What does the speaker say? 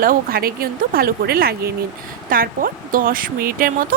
ও ঘাড়ে কিন্তু ভালো করে লাগিয়ে নিন। তারপর 10 মিনিটের মতো।